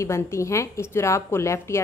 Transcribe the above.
बनती हैं। इस जुराब को लेफ्ट या